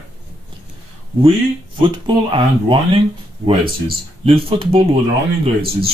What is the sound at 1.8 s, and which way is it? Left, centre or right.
Speech, centre.